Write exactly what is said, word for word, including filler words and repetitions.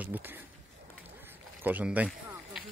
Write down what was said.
Бути кожен день.